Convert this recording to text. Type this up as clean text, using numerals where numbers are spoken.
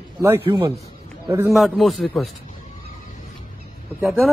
like humans. That is my utmost request. तो कहते हैं ना।